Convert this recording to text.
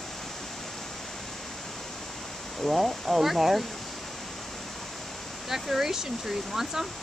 What? Oh, Park trees. Decoration trees. Want some?